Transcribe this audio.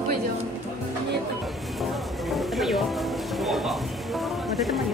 Пойдем. Это мое. Вот это мое.